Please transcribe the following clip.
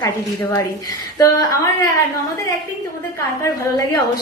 কাটিয়ে দিতে পারি। তো আমার ননদের অ্যাক্টিং তোমাদের কার কার ভালো লাগে অবশ্যই।